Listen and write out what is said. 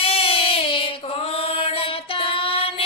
કોણ તને?